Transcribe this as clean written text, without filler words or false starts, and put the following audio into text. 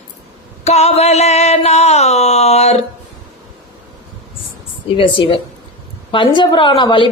காவலனார். Shiva Shiva. பஞ்சபுராண.